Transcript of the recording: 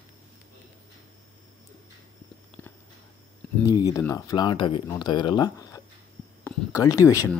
ನೀವು ಇದನ್ನು ಫ್ಲಾಟಾಗಿ ನೋಡ್ತಾ ಇದ್ದೀರಲ್ಲ, ಕಲ್ಟಿವೇಷನ್.